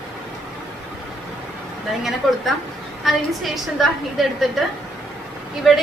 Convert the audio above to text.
ഇതാ ഇങ്ങനെ കൊളുത്താം. അതിന് ശേഷം എന്താ ഇതെടുത്തിട്ട് ഇവിടെ.